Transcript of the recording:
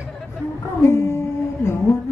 เขาก็ เอ๊ะหรือว่า